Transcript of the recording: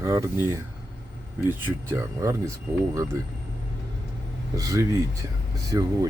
Гарні відчуття, гарні спогади. Живіть сьогодні.